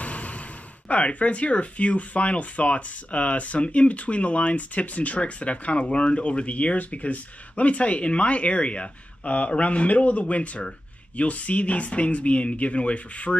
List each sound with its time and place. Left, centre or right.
0.0 s sigh: left
0.8 s speech: left